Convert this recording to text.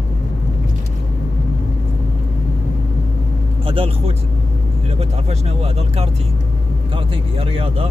هذا الخوت الا بغيت تعرفوا شنو هو هذا ال karting. ال karting هي رياضة.